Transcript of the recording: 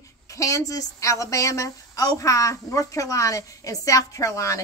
Kansas, Alabama, Ohio, North Carolina, and South Carolina.